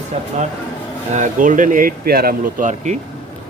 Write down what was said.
আপনার গোল্ডেন 8 পেয়ারা মূলত আর কি।